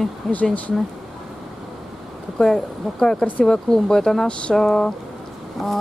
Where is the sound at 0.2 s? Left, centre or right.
Centre.